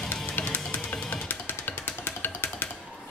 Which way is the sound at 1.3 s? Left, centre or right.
Left.